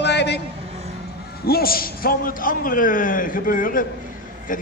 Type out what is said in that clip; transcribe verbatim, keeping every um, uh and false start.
Leiding. Los van het andere gebeuren.